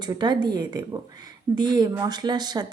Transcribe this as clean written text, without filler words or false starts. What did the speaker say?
কিছুটা দিয়ে দেব। দিয়ে মশলার সাথে।